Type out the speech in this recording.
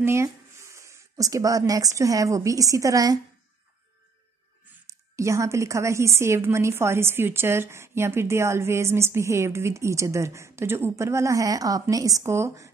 हैं। उसके बाद नेक्स्ट जो है वो भी इसी तरह है। यहाँ पे लिखा हुआ है he saved money for his future या फिर they always misbehaved with each other। तो जो ऊपर वाला है आपने इसको